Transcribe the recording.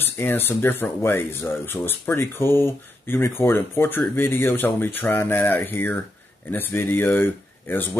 In some different ways though, so it's pretty cool. You can record in portrait video, which I will be trying that out here in this video, as well.